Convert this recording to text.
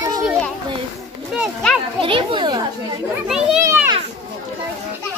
Три было?